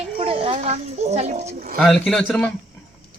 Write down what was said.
கொடு, அது வாங்கி சளி பிடிச்சு. அதில் கீழே வச்சிருமா.